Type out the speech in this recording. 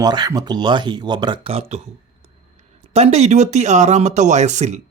വറഹ്മത്തുള്ളാഹി വബറകാതുഹു. തന്റെ 26-ാമത്തെ വയസ്സിൽ